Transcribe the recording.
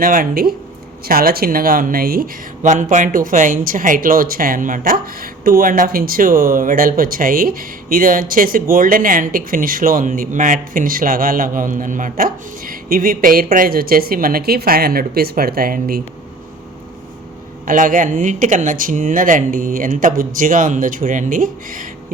చిన్నవండి, చాలా చిన్నగా ఉన్నాయి. 1.25 ఇంచ్ హైట్లో వచ్చాయన్నమాట. 2.5 ఇంచు వెడల్పు వచ్చాయి. ఇది వచ్చేసి గోల్డెన్ యాంటిక్ ఫినిష్లో ఉంది, మ్యాట్ ఫినిష్ లాగా అలాగా ఉందన్నమాట. ఇవి పెయిర్ ప్రైస్ వచ్చేసి మనకి 500 రూపీస్ పడతాయండి. అలాగే అన్నిటికన్నా చిన్నదండి, ఎంత బుజ్జిగా ఉందో చూడండి.